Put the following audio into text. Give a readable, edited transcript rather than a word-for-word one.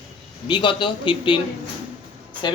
B কত? 15।